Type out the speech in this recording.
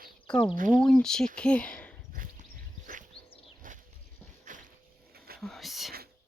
Кавунчики. Ось.